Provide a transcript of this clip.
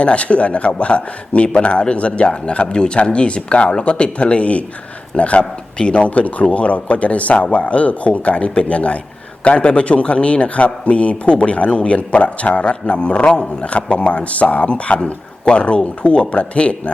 น่าเชื่อนะครับว่ามีปัญหาเรื่องสัญญาณนะครับอยู่ชั้น 29 แล้วก็ติดทะเลอีกนะครับพี่น้องเพื่อนครูของเราก็จะได้ทราบว่าโครงการนี้เป็นยังไง การไปประชุมครั้งนี้นะครับมีผู้บริหารโรงเรียนประชารัฐนำร่องนะครับประมาณ 3,000 กว่าโรงทั่วประเทศนะ